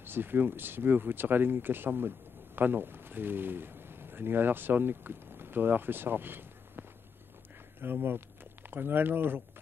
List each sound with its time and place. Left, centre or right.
0.0 s speech: right